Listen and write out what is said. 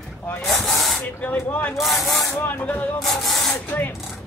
Oh yeah, that's it, Billy. Wind, wind, wind, wind. We've got to almost see him.